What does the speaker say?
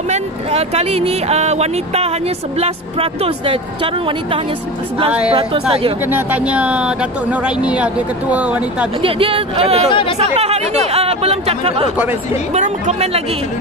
Komen kali ini wanita hanya 11% dan calon wanita hanya 11% saja. You kena tanya Datuk Noraini lah, dia ketua wanita. Dia sampai hari ini belum cakap, belum komen lagi.